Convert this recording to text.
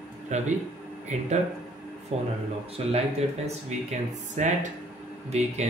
Ravi, enter, phone unlock. So like that friends, we can set, we can.